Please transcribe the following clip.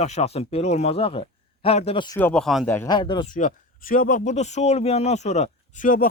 Yaşasın, belə olmaz axı. Hər dəfə suya baxan dəyişir. Hər dəfə suya bax, burada su olmayandan sonra suya bax.